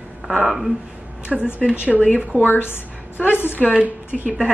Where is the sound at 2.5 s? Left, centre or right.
Left.